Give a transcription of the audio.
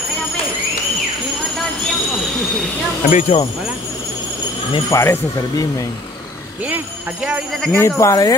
Bicho. Hola. Ni parece servirme. Miren, aquí ahorita está Ni parece.